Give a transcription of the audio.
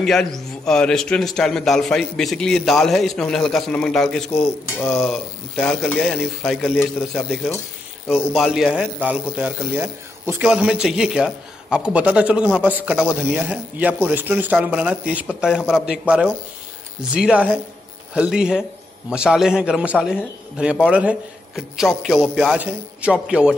आज restaurant style में दाल fry. Basically ये दाल है, इसमें हमने हल्का सा नमक डाल के इसको तैयार कर लिया है, यानी फ्राई कर लिया। इस तरह से आप देख रहे हो, उबाल लिया है, दाल को तैयार कर लिया है। उसके बाद हमें चाहिए क्या, आपको बताता चलूँ कि हमारे पास कटा हुआ धनिया है। ये आपको रेस्टोरेंट स्टाइल में बनाना है। तेज पत्ता यहाँ पर आप देख पा रहे हो, ज़ीरा है, हल्दी है, मसाले हैं, गरम मसाले हैं, धनिया पाउडर है, चॉप किया हुआ प्याज है, चॉप किया हुआ।